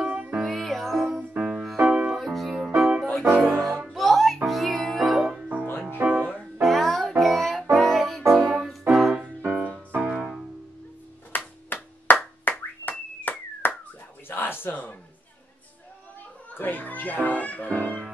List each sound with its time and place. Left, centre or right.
0.0 s music: centre
0.4 s music: centre
1.9 s music: centre
2.1 s music: centre
2.7 s music: centre
3.5 s music: centre
5.7 s music: left
5.9 s music: centre
6.6 s music: centre
8.8 s music: centre
11.3 s clapping: left
14.2 s a sound: left
16.5 s music: left